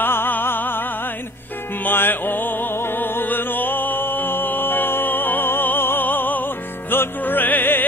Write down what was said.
My all in all, the great.